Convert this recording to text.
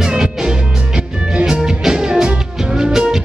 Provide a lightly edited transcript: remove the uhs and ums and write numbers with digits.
(no speech)